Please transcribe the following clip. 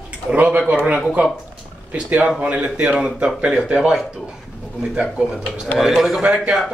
Roope Korhonen, kuka pisti Arhoonille tiedon, että pelijohtaja vaihtuu? Onko mitään kommentoimista? Oliko pelkkää